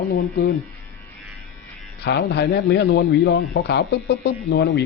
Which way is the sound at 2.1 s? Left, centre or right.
Left.